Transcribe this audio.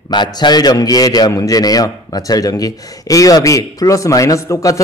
마찰전기에 대한 문제네요. 마찰전기. A와 B 플러스 마이너스 똑같은.